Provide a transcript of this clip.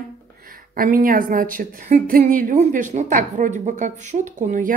А меня, значит, ты не любишь. Ну так, вроде бы как в шутку, но я